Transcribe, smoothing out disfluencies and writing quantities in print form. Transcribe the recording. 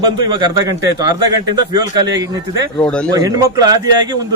ಬಂದು ಇವಾಗ ಅರ್ಧ ಗಂಟೆ ಆಯ್ತು. ಅರ್ಧ ಗಂಟೆಯಿಂದ ಫ್ಯೂಯಲ್ ಖಾಲಿಯಾಗಿ ನಿಂತಿದೆ. ರೋಡಲ್ಲಿ. ಹೆಣ್ಮಕ್ಳು ಆದಿಯಾಗಿ ಒಂದು.